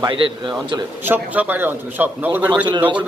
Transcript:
বাইরের অঞ্চলে? সব বাইরের অঞ্চলে, সব নগর অঞ্চলে। নগর।